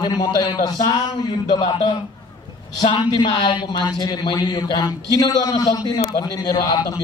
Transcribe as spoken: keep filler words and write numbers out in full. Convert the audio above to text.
म त एउटा सानो युद्धबाट शान्तिमा आएको मान्छेले मैले यो काम किन गर्न सक्दिनँ भन्ने मेरो आत्मविश्वास।